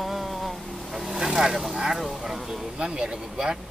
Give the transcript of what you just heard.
Kalau kita nggak ada pengaruh, orang turunan nggak ada beban.